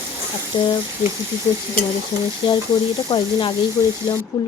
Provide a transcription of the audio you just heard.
একটা রেসিপি করছি, তোমাদের সঙ্গে শেয়ার করি। এটা কয়েকদিন আগেই করেছিলাম। ফুল।